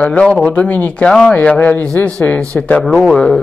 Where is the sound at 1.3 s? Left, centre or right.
Left.